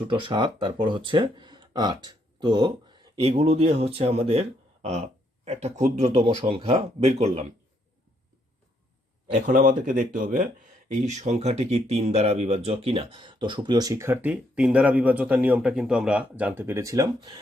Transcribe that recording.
ছোট 7, তারপর হচ্ছে 8। তো এগুলো দিয়ে হচ্ছে আমাদের একটা ক্ষুদ্রতম সংখ্যা বের করলাম। এখন আমাদেরকে দেখতে হবে এই সংখ্যাটি কি 3 দ্বারা বিভাজ্য কিনা। তো সুপ্রিয় শিক্ষার্থী, 3 দ্বারা বিভাজ্যতার নিয়মটা কিন্তু আমরা জানতে পেরেছিলাম।